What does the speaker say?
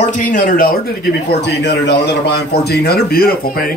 $1,400. Did he give me $1,400? Let her buy him $1,400. Beautiful painting.